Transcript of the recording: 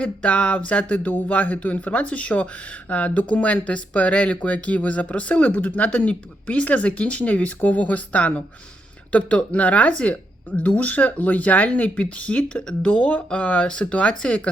Та взяти до уваги ту інформацію, що документи з переліку, які ви запросили, будуть надані після закінчення військового стану. Тобто наразі дуже лояльний підхід до ситуації, яка